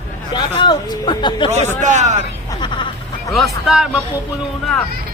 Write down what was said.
Shout out! Rostar! Rostar, mapupuno na.